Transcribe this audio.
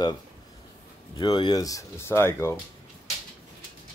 Of Julia's cycle.